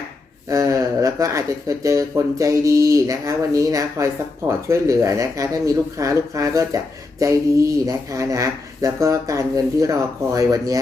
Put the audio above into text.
แล้วก็อาจจะเจอคนใจดีนะคะ วันนี้นะคอย support ช่วยเหลือนะคะ ถ้ามีลูกค้าลูกค้าก็จะใจดีนะคะนะ แล้วก็การเงินที่รอคอยวันนี้